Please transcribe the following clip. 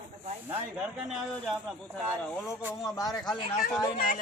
ના, એ ઘર કને આવ્યો છે આપણા પૂછા. ઓ લોકો હું બારે ખાલી નાસ્તો લઈને.